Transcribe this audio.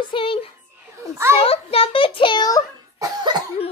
Swimming. And so number 2.